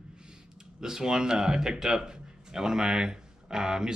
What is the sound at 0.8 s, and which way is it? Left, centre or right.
Speech, right.